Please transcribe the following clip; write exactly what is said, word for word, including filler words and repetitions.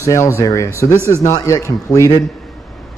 Sales area. So this is not yet completed.